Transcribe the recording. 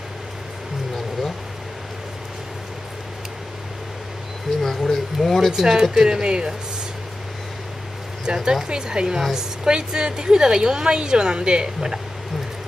うん、なるほど。今俺猛烈にサークルメイガス。じゃあアタックフェーズ入ります。こいつ手札が4枚以上なんで、ほら。